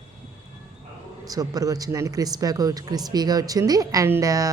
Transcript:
సూపర్గా వచ్చిందండి, క్రిస్పీగా వచ్చింది. అండ్.